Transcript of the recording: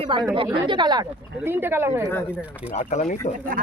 তিনটে কালার হয়ে গেল। আর কালার নেই তো?